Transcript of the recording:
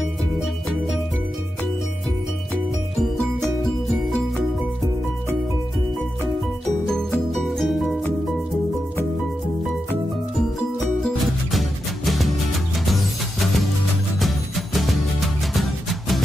(no speech)